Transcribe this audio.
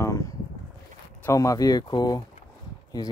Tow my vehicle. He's